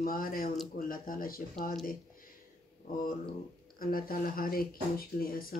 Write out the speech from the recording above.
बीमार है उनको अल्लाह ताला शिफा दे और अल्लाह ताला हर एक की मुश्किलें आसान।